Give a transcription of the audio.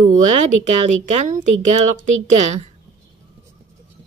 2 dikalikan 3 log 3.